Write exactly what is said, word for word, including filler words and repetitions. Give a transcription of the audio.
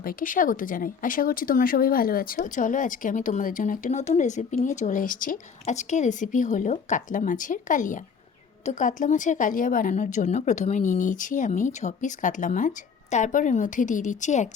সবাইকে স্বাগত জানাই। আশা করছি তোমরা সবাই ভালো আছো। চলো, আজকে আমি তোমাদের জন্য একটা নতুন রেসিপি নিয়ে চলে এসেছি। আজকে রেসিপি হলো কাতলা মাছের কালিয়া। তো কাতলা মাছের কালিয়া বানানোর জন্য প্রথমে নিয়ে নিয়েছি আমি ছ পিস কাতলা মাছ। তারপর এর মধ্যে দিয়ে দিচ্ছি এক।